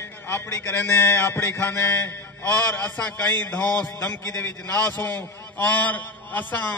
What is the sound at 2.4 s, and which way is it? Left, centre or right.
A man's voice, left.